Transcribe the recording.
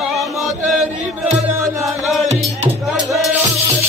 तेरी ब्रज नगरी।